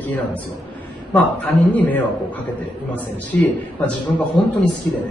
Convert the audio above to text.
なんですよ。まあ、他人に迷惑をかけていませんし、まあ、自分が本当に好きでね。